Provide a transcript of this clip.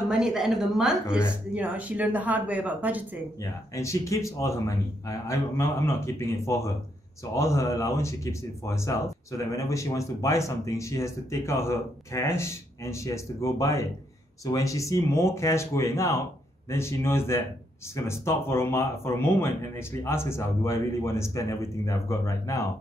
Money at the end of the month is, you know, she learned the hard way about budgeting. Yeah, and she keeps all her money. I'm not keeping it for her. So all her allowance, she keeps it for herself, so that whenever she wants to buy something, she has to take out her cash and she has to go buy it. So when she see more cash going out, then she knows that she's going to stop for a moment and actually ask herself, do I really want to spend everything that I've got right now?